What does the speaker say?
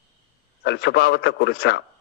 സൽസ്വഭാവത്തെക്കുറിച്ച.